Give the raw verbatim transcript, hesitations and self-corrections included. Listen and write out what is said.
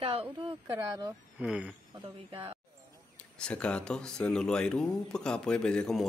Udu kararo. Hmm. Odobika. Sekato senulu airu pa kapoy beje ko.